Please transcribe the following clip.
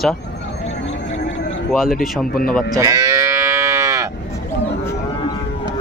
Quality সম্পন্ন বাচ্চারা।